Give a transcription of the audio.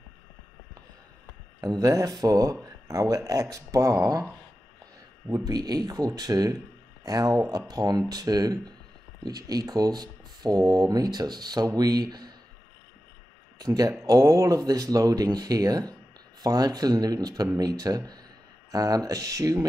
And therefore, our x bar would be equal to L upon 2, which equals 4 meters. So we can get all of this loading here, 5 kilonewtons per meter, and